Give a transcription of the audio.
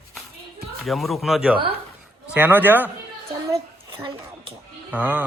જમરૂખનો જ. શેનો જ? હા.